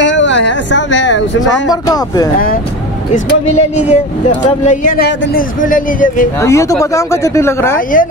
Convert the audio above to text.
है, सब है उसमें। सांभर कहाँ पे है? इसको भी ले लीजिए, जब सब लाइए ना तो इसको ले लीजिए भी। ये तो बादाम का चटनी लग रहा है। ये।